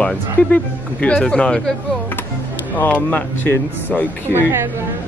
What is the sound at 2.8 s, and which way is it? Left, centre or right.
Speech, left.